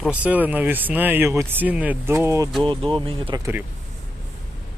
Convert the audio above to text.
Просили навісне, його ціни до міні-тракторів.